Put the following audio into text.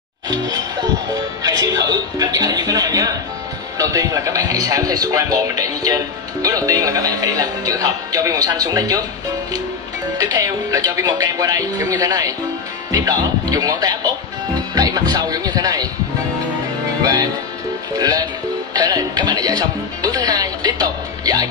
Hãy xem thử cách giải là như thế nào nhé. Đầu tiên là các bạn hãy xáo theo scramble mình để như trên. Bước đầu tiên là các bạn phải đi làm hình chữ thập, cho viên màu xanh xuống đây trước. Tiếp theo là cho viên màu cam qua đây giống như thế này. Tiếp đó dùng ngón tay áp út đẩy mặt sau giống như thế này và lên. Thế là các bạn đã giải xong bước thứ hai. Tiếp tục giải.